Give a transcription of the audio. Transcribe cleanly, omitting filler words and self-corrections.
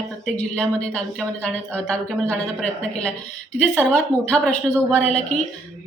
प्रत्येक जिल्ह्यामध्ये, तालुक्यामध्ये जाण्याचा प्रयत्न केला आहे. तिथे सर्वात मोठा प्रश्न जो उभा राहिला की